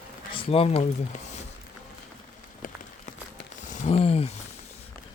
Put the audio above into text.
Islanma bir de. Ay.